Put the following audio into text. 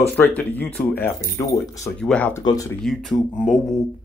Go straight to the YouTube app and do it. So you will have to go to the YouTube mobile.